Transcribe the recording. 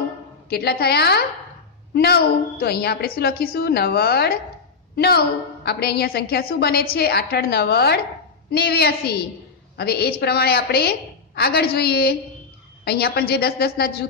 કેટલા થયા? 9. તો અહીંયા આપણે શું લખીશું? નવડ 9. આપણે અહીંયા સંખ્યા શું બને છે? આઠડ નવડ 89. હવે એ જ પ્રમાણે આપણે આગળ જોઈએ. અહીંયા પણ જે 10 10ના જૂથ.